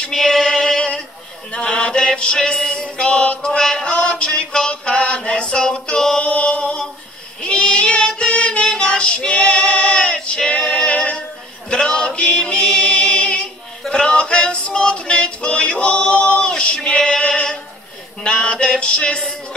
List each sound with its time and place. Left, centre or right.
0.1 s female singing: centre
1.5 s mantra: left
2.3 s chant: centre
6.2 s music: left
7.4 s child singing: left
11.7 s male singing: left
12.2 s music: left
13.8 s singing: left
18.2 s a sound: left